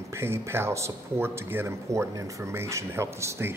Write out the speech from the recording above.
PayPal support to get important information to help the station.